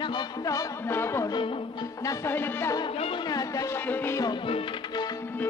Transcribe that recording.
نه آفتاب نه بارون، نه ساحل دریا و نه دشت و بیابون.